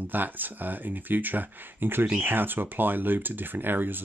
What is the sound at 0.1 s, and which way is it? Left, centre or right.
Speech, right.